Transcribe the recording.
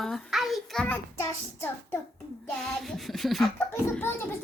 I got a dust of the bag.